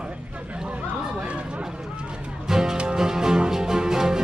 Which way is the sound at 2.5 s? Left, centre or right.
Right.